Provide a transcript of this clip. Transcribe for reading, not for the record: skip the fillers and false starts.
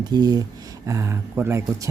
ที่กดไลค์กดแช